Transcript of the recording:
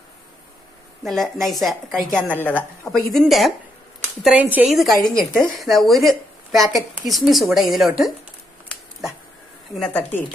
നല്ല നൈസ്, കഴിക്കാൻ നല്ലതാണ്. അപ്പോൾ ഇതിന്റെ ഇത്രയും ചെയ്ത് കഴിഞ്ഞിട്ട് ഒരു പാക്കറ്റ് കിസ്മിസ് കൂടെ ഇതിലോട്ട് ഇങ്ങനെ തട്ടിയിട്ട്.